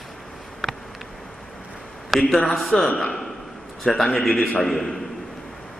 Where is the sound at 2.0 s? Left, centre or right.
Centre.